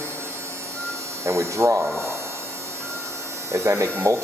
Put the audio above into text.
And withdrawing as I make multiple.